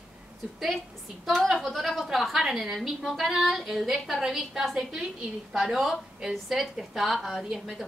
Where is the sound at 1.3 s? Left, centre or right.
Centre.